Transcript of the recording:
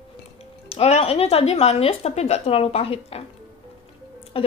Oh, yang ini tadi manis tapi gak terlalu pahit ya. Ada.